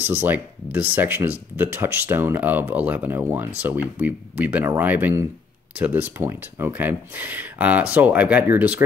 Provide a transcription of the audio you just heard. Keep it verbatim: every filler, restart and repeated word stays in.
Is like, this section is the touchstone of eleven oh one. So we, we, we've been arriving to this point, okay? Uh, so I've got your description.